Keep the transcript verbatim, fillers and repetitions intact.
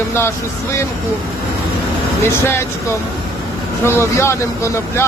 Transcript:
Нашу свинку мішечком, олов'яним, конопля.